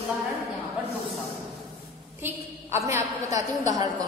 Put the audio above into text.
उदाहरण यहाँ पर दूसरा, ठीक। अब मैं आपको बताती हूँ उदाहरण कौन।